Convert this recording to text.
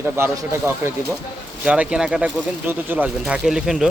এটা 1200 টাকা অফারে দিব। যারা কেনাকাটা করবেন দ্রুত চলে আসবেন ঢাকা এলিফেন্ট রোড।